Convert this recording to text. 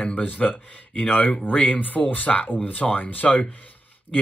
Members that, you know, reinforce that all the time. So, you